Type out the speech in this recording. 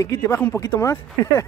Aquí te baja un poquito más.